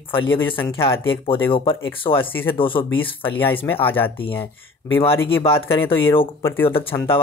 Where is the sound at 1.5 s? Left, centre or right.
Left.